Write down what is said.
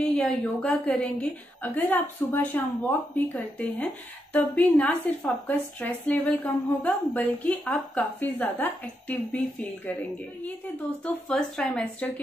या योगा करेंगे, अगर आप सुबह शाम वॉक भी करते हैं तब भी ना सिर्फ आपका स्ट्रेस लेवल कम होगा बल्कि आप काफी ज्यादा एक्टिव भी फील करेंगे। ये थे दोस्तों फर्स्ट ट्राइमेस्टर के।